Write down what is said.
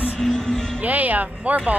Yeah, more balls.